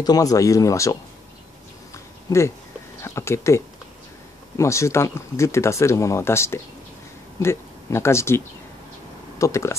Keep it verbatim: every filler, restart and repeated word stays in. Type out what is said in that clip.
まずは緩めましょう。で、開けて、まあ、終端グッて出せるものは出して、で、中敷き取ってください。